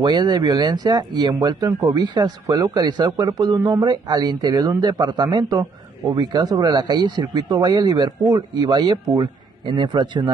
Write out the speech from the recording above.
Huellas de violencia y envuelto en cobijas, fue localizado el cuerpo de un hombre al interior de un departamento ubicado sobre la calle Circuito Valle Liverpool y Valle Pool, en el fraccionamiento.